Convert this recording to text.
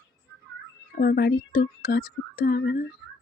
আবার বাড়ির তো কাজ করতে হবে না।